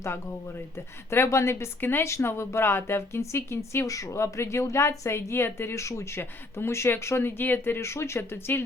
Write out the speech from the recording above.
Так говорити. Треба не безкінечно вибирати, а в кінці кінців оприділятися і діяти рішуче. Тому що якщо не діяти рішуче, то ціль.